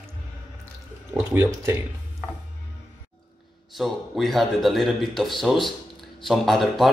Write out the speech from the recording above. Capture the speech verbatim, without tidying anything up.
What we obtain. So we added a little bit of sauce, some other part.